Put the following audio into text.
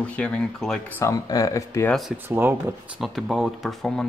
Having like some FPS, it's low, but it's not about performance.